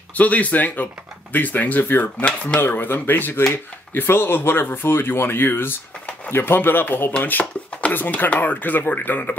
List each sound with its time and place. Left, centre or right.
0.1 s speech: left
2.2 s speech: left
2.6 s speech: left
5.5 s speech: left
7.9 s speech: left